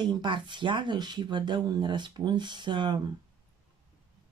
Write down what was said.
Imparțială și vă dă un răspuns.